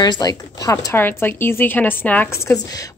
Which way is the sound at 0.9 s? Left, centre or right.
Left.